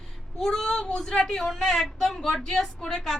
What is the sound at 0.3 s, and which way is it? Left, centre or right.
A woman's voice, centre.